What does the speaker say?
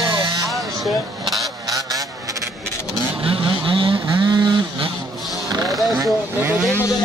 Hans. E adesso ne vedremo delle.